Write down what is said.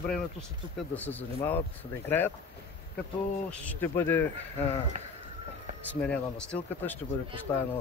Времето си тук, да се занимават, да играят, като ще бъде сменена настилката, ще бъде поставена.